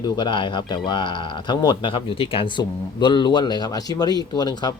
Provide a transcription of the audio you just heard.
ดูก็ได้ครับ แต่ว่าทั้งหมดนะครับอยู่ที่การสุ่มล้วนๆเลยครับอาชิมาริอีกตัวหนึ่งครับ